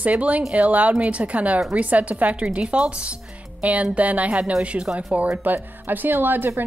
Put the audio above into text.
Disabling, it allowed me to kind of reset to factory defaults, and then I had no issues going forward. But I've seen a lot of different